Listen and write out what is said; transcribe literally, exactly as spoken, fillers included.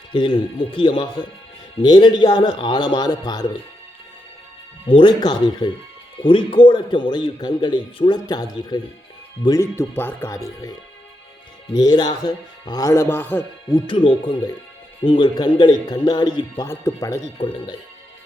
இதில் முக்கியமாக நேரடியான ஆழமான பார்வை. முறைக்காதீர்கள், குறிக்கோளற்ற முறையில் கண்களை சுழற்றாதீர்கள், விழித்து பார்க்காதீர்கள். நேராக ஆழமாக உற்று நோக்குங்கள். உங்கள் கண்களை கண்ணாடியில் பார்த்து பழகிக் கொள்ளுங்கள்.